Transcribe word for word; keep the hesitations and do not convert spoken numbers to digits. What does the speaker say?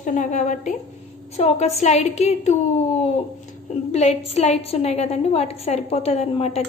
కాబట్టి సో ఒక స్లైడ్కి two blade slides ఉన్నాయి కదండి, వాటికి సరిపోతుంది అనమాట.